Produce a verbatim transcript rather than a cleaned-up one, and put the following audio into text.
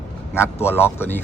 งัดตัวล็อกตัวนี้